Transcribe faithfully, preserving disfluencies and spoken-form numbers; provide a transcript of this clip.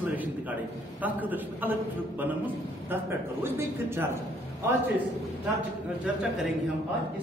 تہِ کَڑٕنۍ، تَتھ خٲطرٕ چھِ مےٚ الگ ٹرٛپ بَنٲومٕژ، تَتھ پٮ۪ٹھ کَرو أسۍ بیٚیہِ پھِر چرچا۔ آज چھِ أسۍ چرچا کریں گے ہم آج۔